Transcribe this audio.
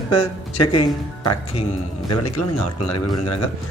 Checking, packing இந்த வேலைக்கெல்லாம் நீங்கள் ஆட்கள் நிறைய பேர் வேணுங்கிறாங்க.